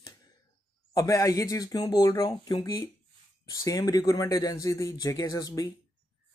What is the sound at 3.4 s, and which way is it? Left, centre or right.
Speech, left.